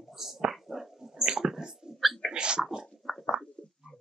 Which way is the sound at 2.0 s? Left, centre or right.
Centre.